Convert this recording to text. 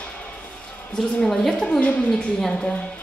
Зрозуміло, є в тебе улюблені клієнти?